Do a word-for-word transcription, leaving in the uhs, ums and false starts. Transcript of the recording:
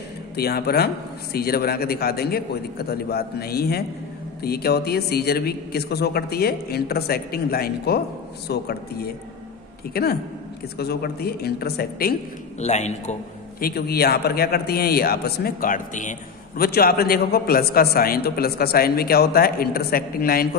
तो यहाँ पर हम सीजर बना के दिखा देंगे, कोई दिक्कत वाली बात नहीं है। तो ये क्या होती है, सीजर भी किसको शो करती है, इंटरसेक्टिंग लाइन को शो करती है, ठीक है ना। किसको शो करती है, इंटरसेक्टिंग लाइन को, ठीक, क्योंकि यहाँ पर क्या करती हैं, ये आपस में काटती हैं। और बच्चों आपने देखा होगा प्लस का साइन, तो प्लस का साइन भी क्या होता है, इंटरसेक्टिंग लाइन को।